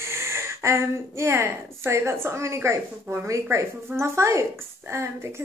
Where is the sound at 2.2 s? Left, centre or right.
Right.